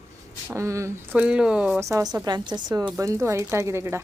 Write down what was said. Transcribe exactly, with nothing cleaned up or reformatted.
Full ಹೊಸ ಹೊಸ branches ಬಂದು ಹೈಟ್ ಆಗಿದೆ ಗಿಡ.